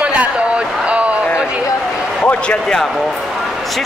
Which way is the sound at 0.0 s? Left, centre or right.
Centre.